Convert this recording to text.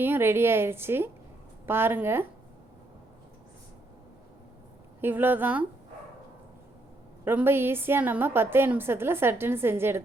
Ready ஆயிடுச்சு பாருங்கள். இவ்வளோதான். ரொம்ப ஈஸியாக நம்ம 10 நிமிஷத்தில் சட்டுன்னு செஞ்சு.